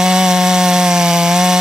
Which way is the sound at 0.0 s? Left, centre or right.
Centre.